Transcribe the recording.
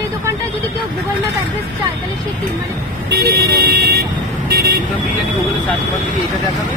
এই দোকানটা যদি কেউ Google map address চায় তাহলে সে কি মানে কি? কিংডম বিরিয়ানি গুগলে সার্চ মারলে এটা দেখাবে।